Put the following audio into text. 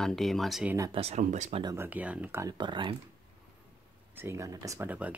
Nanti masih netes rembes pada bagian kaliper rem, sehingga netes pada bagian.